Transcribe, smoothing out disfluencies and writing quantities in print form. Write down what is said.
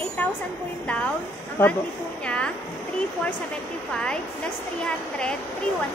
8,000 po yung down. Ang Apo. monthly po niya, 3,475 plus 300, 3,1.